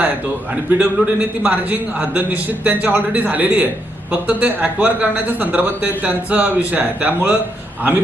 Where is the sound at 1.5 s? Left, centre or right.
Right.